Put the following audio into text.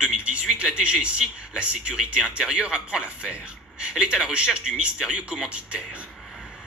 2018, la DGSI, la sécurité intérieure, apprend l'affaire. Elle est à la recherche du mystérieux commanditaire.